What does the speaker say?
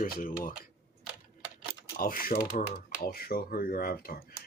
Seriously, look. I'll show her your avatar.